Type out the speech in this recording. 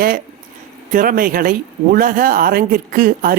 திறமைகளை உலக அரங்கிற்கு.